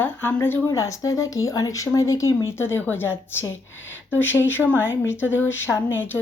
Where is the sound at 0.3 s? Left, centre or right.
Left.